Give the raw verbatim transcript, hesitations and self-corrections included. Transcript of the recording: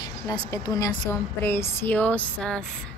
Las petunias son preciosas.